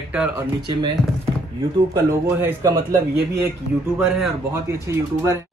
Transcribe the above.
और नीचे में यूट्यूब का लोगो है, इसका मतलब ये भी एक यूट्यूबर है और बहुत ही अच्छे यूट्यूबर है।